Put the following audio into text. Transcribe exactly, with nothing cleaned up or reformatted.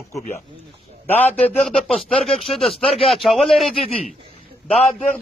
کو بیا دا د دغه د پسترګ کښې د سترګې اچولې رځې دي. دا دغه.